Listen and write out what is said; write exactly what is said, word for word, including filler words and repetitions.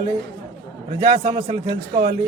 ప్రజా సమస్యలు తెలుసుకోవాలి.